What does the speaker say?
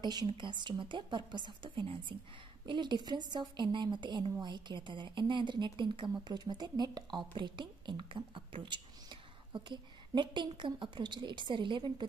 Cost ಮತ್ತು purpose of the financing. ಇಲ್ಲಿ difference of NI ಮತ್ತು NOI ಕೇಳ್ತಾ ಇದ್ದಾರೆ. NI ಅಂದರೆ net income approach ಮತ್ತು net operating income approach. Okay, net income ಅಪ್ರೋಚಲ್ಲಿ it's a relevant to.